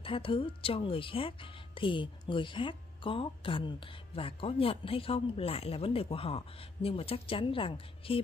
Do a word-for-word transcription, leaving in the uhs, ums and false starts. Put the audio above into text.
Tha thứ cho người khác thì người khác có cần và có nhận hay không lại là vấn đề của họ. Nhưng mà chắc chắn rằng khi.